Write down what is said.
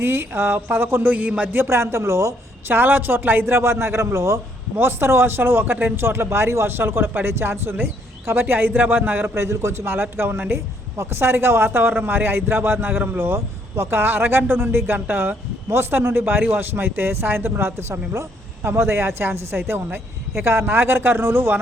11 ఈ మధ్య ప్రాంతంలో చాలా చోట్ల హైదరాబాద్ నగరంలో మోస్తరు వర్షాలు, 1-2 చోట్ల భారీ వర్షాలు కూడా పడే ఛాన్స్ ఉంది. కాబట్టి హైదరాబాద్ నగర ప్రజలు కొంచెం అలర్ట్గా ఉండండి. ఒకసారిగా వాతావరణం మారి హైదరాబాద్ నగరంలో ఒక అరగంట నుండి గంట మోస్తరు నుండి భారీ వర్షం అయితే సాయంత్రం రాత్రి సమయంలో నమోదయ్యే ఛాన్సెస్ అయితే ఉన్నాయి. ఇక నాగర్ కర్నూలు,